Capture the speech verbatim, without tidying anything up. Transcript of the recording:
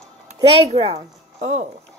Playground. Oh.